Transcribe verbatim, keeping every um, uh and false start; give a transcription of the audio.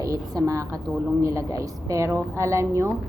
Sa mga katulong nila, guys. Pero alam nyo,